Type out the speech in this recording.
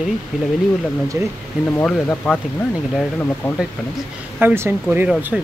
சரி, இல்லை வெளியூரில் இருந்தாலும் சரி, இந்த மாடல் எதாவது பார்த்தீங்கன்னா நீங்கள் டேரெக்டாக நம்மளை காண்டாக்ட் பண்ணுங்கள். I will send courier also.